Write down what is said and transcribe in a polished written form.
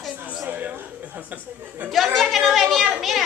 Yo el día que no venía, mira.